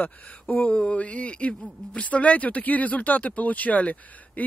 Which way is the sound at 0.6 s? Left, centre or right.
Centre.